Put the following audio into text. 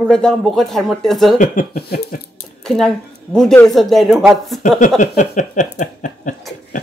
부르다가 뭐가 잘못돼서 그냥 무대에서 내려왔어.